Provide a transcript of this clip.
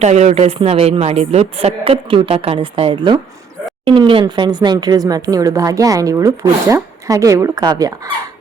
ಆಗಿರೋ ಡ್ರೆಸ್ನ ವೇರ್ ಮಾಡಿದ್ಲು. ಸಖತ್ ಕ್ಯೂಟಾಗಿ ಕಾಣಿಸ್ತಾ ಇದ್ಲು. ನಿಮಗೆ ನನ್ನ ಫ್ರೆಂಡ್ಸ್ನ ಇಂಟ್ರೊಡ್ಯೂಸ್ ಮಾಡ್ತೀನಿ. ಇವಳು ಭಾಗ್ಯ ಆ್ಯಂಡ್ ಇವಳು ಪೂಜಾ, ಹಾಗೆ ಇವಳು ಕಾವ್ಯ.